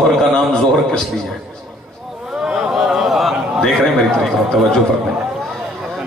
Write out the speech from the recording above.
का नाम ज़ोहर किस लिए है? देख रहे हैं मेरी तरफ, तवज्जो फरमाइए।